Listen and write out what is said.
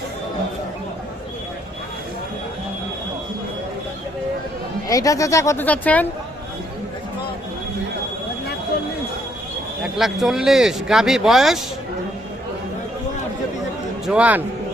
এইটা চাচা কত চাচ্ছেন? 1,40,000। গাভী, বয়স? জোয়ান।